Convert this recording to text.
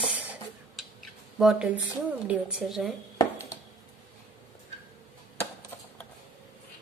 பாட்டில்ஸையும் இப்படி வச்சிடுறேன்.